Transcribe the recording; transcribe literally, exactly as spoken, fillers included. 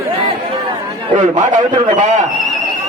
ஏய், மாட்டை அவுத்துருங்கப்பா.